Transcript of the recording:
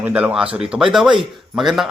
Yung dalawang aso rito. By the way, magandang